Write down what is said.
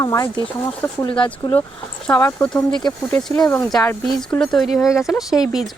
সময় যে সমস্ত ফুল গাছগুলো সবার প্রথম দিকে ফুটেছিল এবং যার বীজগুলো তৈরি হয়ে গেছিলো সেই বীজ।